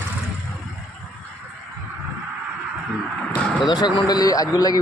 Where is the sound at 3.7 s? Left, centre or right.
Left.